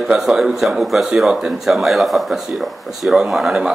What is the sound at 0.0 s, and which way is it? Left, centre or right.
Speech, centre.